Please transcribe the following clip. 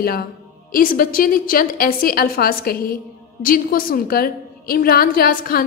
इस बच्चे ने चंद ऐसे अल्फाज कहे जिनको सुनकर इमरान रियाज खान।